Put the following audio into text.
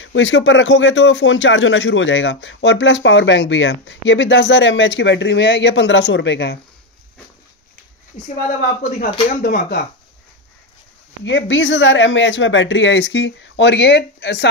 वो इसके ऊपर रखोगे तो फ़ोन चार्ज होना शुरू हो जाएगा। और plus power bank भी है। ये भी 10,000 mAh की बैटरी में है, ये 1500 रुपये का है। इसके बाद अब आपको दिखाते हैं हम धमाका। ये 20,000 mAh में बैटरी है इसकी, और ये